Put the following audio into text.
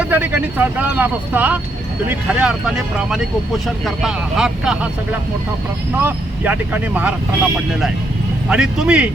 त्या ठिकाणी चळकळा बसता तुम्ही खऱ्या अर्थाने प्रामाणिक उपोषण करता आहात का, हा सगळ्यात मोठा प्रश्न या ठिकाणी महाराष्ट्राला पडलेला आहे. आणि तुम्ही